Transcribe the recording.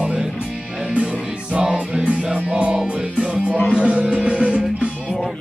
And you'll be solving them all with the quadratic formula.